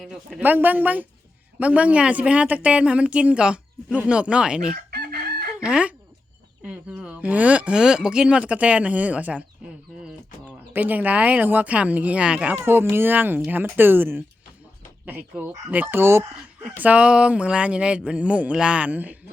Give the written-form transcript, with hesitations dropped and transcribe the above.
เบิ่งเบิ่งเบิ่งเบิ่งเบิ่ง ย่าสิไปหาตั๊กแตนมาให้มันกินก่อน ลูกนกน้อยนี่ ฮะ เฮ้อ เฮ้อ บ่กินบ่ตั๊กแตนน่ะ เฮ้อ ว่าซั่น เป็นจั่งใดล่ะ หัวค่ำนี่ย่าก็เอาโคมเยือง อย่าให้มันตื่น ได้กบ ได้กบ ซองเบิ่งหลานอยู่ในมุ้งหลาน